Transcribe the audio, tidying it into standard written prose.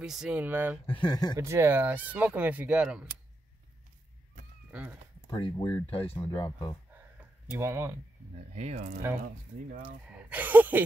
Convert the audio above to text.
Be seen, man. But yeah, smoke them if you got them. Pretty weird taste in the dry puff. You want one? Hell no. No. You know I don't smoke.